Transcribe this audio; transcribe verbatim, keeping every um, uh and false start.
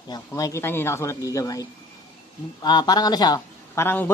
Yan, kung makikita nyo yung nakasulat Gigabyte. Ah, parang ano siya, parang